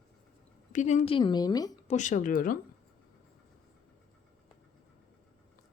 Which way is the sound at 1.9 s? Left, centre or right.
Left.